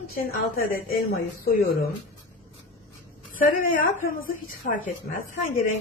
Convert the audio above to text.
İçin 6 adet elmayı soyuyorum. Sarı veya kırmızı hiç fark etmez. Hangi renk